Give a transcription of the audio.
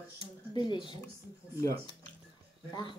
Billig. Ja. Ja.